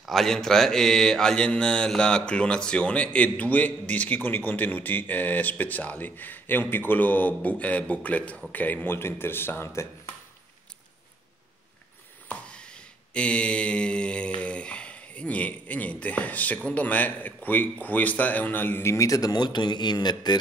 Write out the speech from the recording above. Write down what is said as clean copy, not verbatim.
Alien 3 e Alien la clonazione e due dischi con i contenuti speciali e un piccolo booklet, ok, molto interessante. E niente, secondo me questa è una limited molto interessante.